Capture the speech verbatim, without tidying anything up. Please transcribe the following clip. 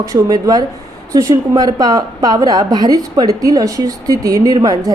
अपक्ष उमेदवार सुशीलकुमार पा पावरा भारीच पडतील अशी स्थिती निर्माण झाली.